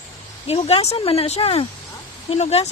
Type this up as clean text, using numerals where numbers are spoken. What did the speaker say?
Gihugasan man na siya. Hinugasan.